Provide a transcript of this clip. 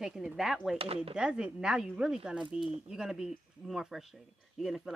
Taking it that way and it doesn't, now you're going to be more frustrated. You're going to feel